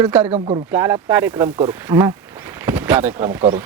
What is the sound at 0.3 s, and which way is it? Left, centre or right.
Speech, right.